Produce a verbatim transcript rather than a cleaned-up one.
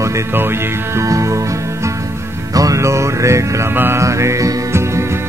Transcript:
Te toglie il tuo, non lo reclamare.